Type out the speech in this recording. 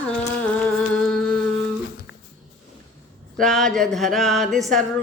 రాజధరాది.